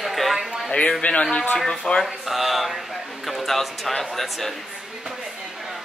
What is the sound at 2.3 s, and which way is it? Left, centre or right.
Speech, centre.